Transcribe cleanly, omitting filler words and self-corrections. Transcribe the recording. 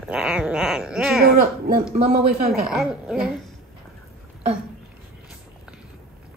你吃肉肉，那妈妈喂饭饭啊，来，嗯。